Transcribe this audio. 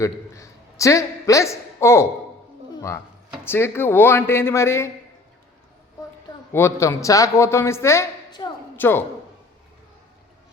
Good. చ plus ఓ. చికు ఓ అంటే ఏంది మరి? ఓత్తం. చాకు ఓత్తం ఇస్తే చో.